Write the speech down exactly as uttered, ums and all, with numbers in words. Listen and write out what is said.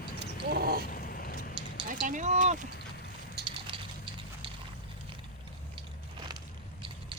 หายใจไม่ออก